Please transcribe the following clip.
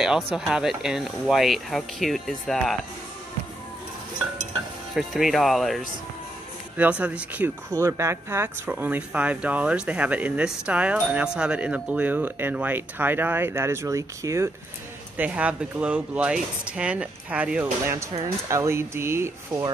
They also have it in white. How cute is that? For $3. They also have these cute cooler backpacks for only $5. They have it in this style, and they also have it in the blue and white tie-dye. That is really cute. They have the globe lights, 10 patio lanterns, LED for